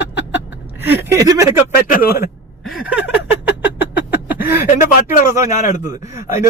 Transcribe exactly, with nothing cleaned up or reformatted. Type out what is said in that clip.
എരുമയൊക്കെ പെറ്റതുപോലെ. എന്റെ പട്ടിയുടെ പ്രസവം ഞാൻ എടുത്തത്. അതിന്റെ.